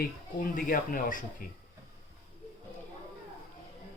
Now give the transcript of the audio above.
কোন দিকে আপনি অসুখী?